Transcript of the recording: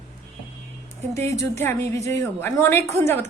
কিন্তু এই যুদ্ধে আমি বিজয়ী হব। আমি অনেকক্ষণ যাবত।